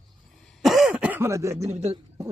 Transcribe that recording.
মানে দু একদিনের ভিতরে।